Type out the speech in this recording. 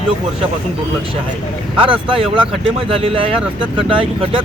एक वर्षापासून दुर्लक्ष आहे. हा रस्ता एवढा खड्डेमय झालेला आहे. ह्या रस्त्यात खड्डा आहे की खड्ड्यात.